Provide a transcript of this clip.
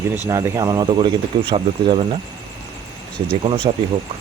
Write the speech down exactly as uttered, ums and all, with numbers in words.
জিনিস না দেখে আমার মতো করে কিন্তু কেউ সাপ ধরতে যাবেন না, সে যে কোনো সাপই হোক।